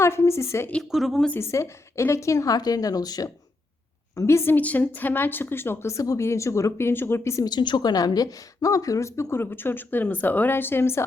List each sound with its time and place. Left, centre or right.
0.0 s a woman's voice: left
0.8 s speech: centre
1.4 s a woman's voice: left
2.6 s a woman's voice: left
4.3 s a woman's voice: left
4.5 s a woman's voice: left
7.4 s a woman's voice: left